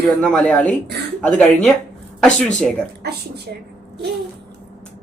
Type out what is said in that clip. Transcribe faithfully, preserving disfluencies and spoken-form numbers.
എന്ന മലയാളി. അത് കഴിഞ്ഞ് അശ്വിൻ ശേഖർ. അശ്വിൻ ശേഖർ.